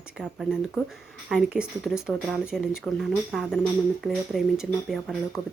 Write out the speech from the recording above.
కాపాడినందుకు ఆయనకి స్తుతులు స్తోత్రాలు చెల్లించుకుంటున్నాను. ప్రార్థన. మమ్మల్ని మిక్కిలిగా ప్రేమించిన మా ప్రియ పరలోకపు.